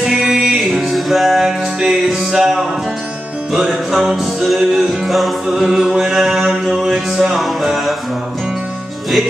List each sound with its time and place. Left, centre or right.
0.0 s music: centre